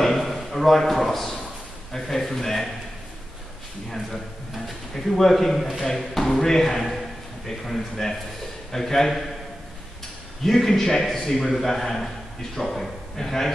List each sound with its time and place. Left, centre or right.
0.0 s a sound: centre
1.9 s speech: centre
3.9 s a man's voice: centre
5.9 s speech: centre
10.4 s speech: centre
11.3 s a man's voice: centre